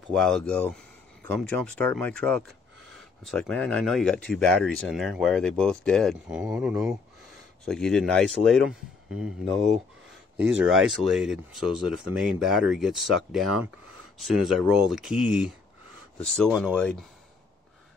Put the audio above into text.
A while ago, come jump start my truck. It's like, man, I know you got two batteries in there. Why are they both dead? Oh, I don't know. It's like, you didn't isolate them? No. These are isolated so that if the main battery gets sucked down, as soon as I roll the key, the solenoid